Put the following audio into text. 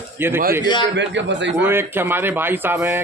ये देखिए वो एक हमारे भाई साहब हैं।